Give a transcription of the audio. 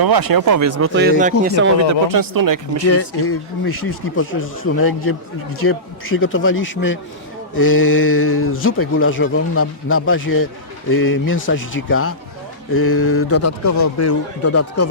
No właśnie, opowiedz, bo to jednak Kuchnię niesamowity polową, poczęstunek myśliwski. Myśliwski poczęstunek, gdzie przygotowaliśmy zupę gulaszową na bazie mięsa z dzika. Dodatkowo